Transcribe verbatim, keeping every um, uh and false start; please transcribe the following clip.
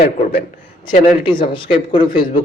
করবেন। চ্যানেলটি সাবস্ক্রাইব করে ফেসবুক।